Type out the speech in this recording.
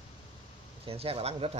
Xem xét là bán rất.